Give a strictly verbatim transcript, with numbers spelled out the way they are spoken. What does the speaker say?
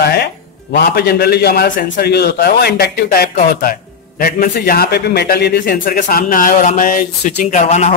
है वहां पे जनरली जो हमारा सेंसर यूज होता है वो इंडक्टिव टाइप का होता है। That means यहाँ पे भी मेटल यदि सेंसर के सामने आए और हमें स्विचिंग करवाना हो।